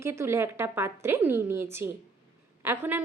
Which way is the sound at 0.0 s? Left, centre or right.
Centre.